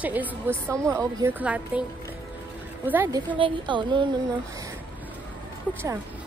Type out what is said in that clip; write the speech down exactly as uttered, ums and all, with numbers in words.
It was somewhere over here because I think, was that a different lady? Oh, no, no, no, no. Ooh, child.